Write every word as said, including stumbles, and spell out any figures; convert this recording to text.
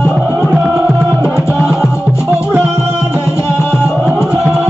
Òwúrọ̀ lẹ́jà. Òwúrọ̀ lẹ́jà.